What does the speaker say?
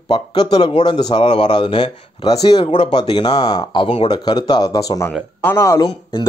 பக்கத்தில் கூட இந்த சலார் வராதுன்னு ரசிகர்கள் கூட பார்த்தீங்கன்னா அவங்களோட கருத்தை அதை தான் சொன்னாங்க. ஆனாலும் இந்த